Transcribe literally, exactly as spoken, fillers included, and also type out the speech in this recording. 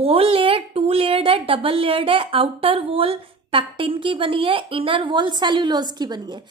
Wall layer to layered है, double layered है। Outer wall pectin की बनी है, inner wall cellulose की बनी है।